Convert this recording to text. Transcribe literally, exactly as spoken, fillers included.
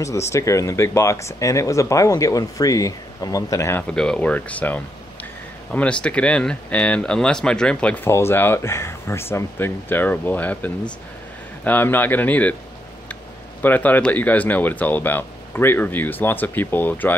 With the sticker in the big box, and it was a buy one get one free a month and a half ago at work, so I'm gonna stick it in, and unless my drain plug falls out or something terrible happens, I'm not gonna need it. But I thought I'd let you guys know what it's all about. Great reviews, lots of people drive.